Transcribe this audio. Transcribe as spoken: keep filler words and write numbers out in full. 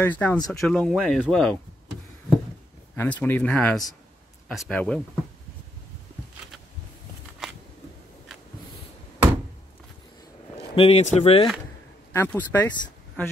Goes down such a long way as well. And this one even has a spare wheel. Moving into the rear, ample space.